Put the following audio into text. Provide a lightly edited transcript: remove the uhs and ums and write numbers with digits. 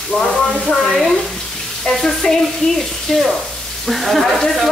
Long, long time. It's the same piece too. I just